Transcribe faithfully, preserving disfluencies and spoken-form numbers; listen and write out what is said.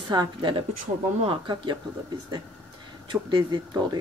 Misafirlere bu çorba muhakkak yapılır bizde. Çok lezzetli oluyor.